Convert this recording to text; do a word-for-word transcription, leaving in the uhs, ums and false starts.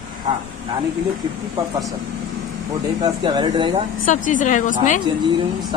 हाँ, नहाने के लिए फिफ्टी पर पर्सन, वो डे पास क्या वैलिड रहेगा। सब चीज रहेगा उसमें। Changing room.